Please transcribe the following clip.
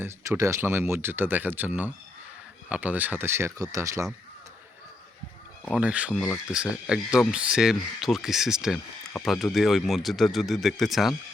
ছুটে আসলাম এই মসজিদটা দেখার জন্য, আপনাদের সাথে শেয়ার করতে আসলাম। অনেক সুন্দর লাগতেছে, একদম সেম তুর্কি সিস্টেম। আপনারা যদি ওই মসজিদটা যদি দেখতে চান।